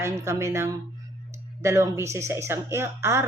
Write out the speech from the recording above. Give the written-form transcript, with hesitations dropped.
Kami ng dalawang beses sa isang araw.